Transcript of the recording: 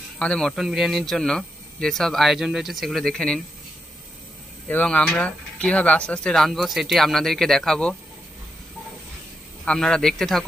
আমাদের মটন বিরিয়ানির জন্য যেসব আয়োজন রয়েছে সেগুলো দেখে নিন, এবং আমরা কীভাবে আস্তে আস্তে রাঁধবো সেটি আপনাদেরকে দেখাবো। আপনারা দেখতে থাকুন।